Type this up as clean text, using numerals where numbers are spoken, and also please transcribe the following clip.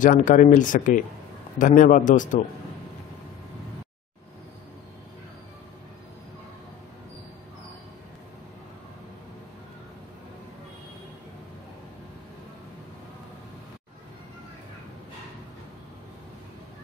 जानकारी मिल सके। धन्यवाद दोस्तों।